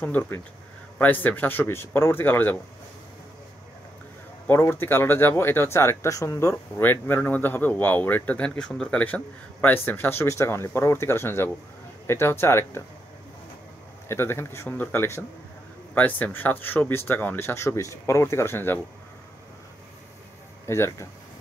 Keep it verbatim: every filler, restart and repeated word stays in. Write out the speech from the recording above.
সুন্দর print, price same সাতশো বিশ। পরবর্তী কালারে যাব, পরবর্তী কালারে যাব। এটা হচ্ছে আরেকটা সুন্দর রেড মেরুনের মধ্যে হবে। ওয়াও, রেডটা দেখেন কি সুন্দর collection, price same সাতশো বিশ টাকা অনলি। পরবর্তী কালেকশনে যাব, এটা হচ্ছে আরেকটা, এটা দেখেন কি সুন্দর collection, price same সাতশো বিশ টাকা অনলি, সাতশো বিশ। পরবর্তী কালেকশনে যাব, এই যে আরেকটা।